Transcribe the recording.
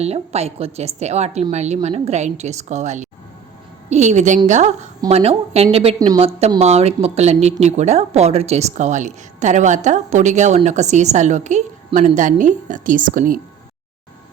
పైకి వచ్చేస్తాయి. వాటిని మళ్ళీ మనం గ్రైండ్ చేసుకోవాలి. ఈ విధంగా మనం ఎండబెట్టిన మొత్తం మామిడి ముక్కలన్నింటినీ కూడా పౌడర్ చేసుకోవాలి. తర్వాత పొడిగా ఉన్న ఒక సీసాలోకి మనం దాన్ని తీసుకుని.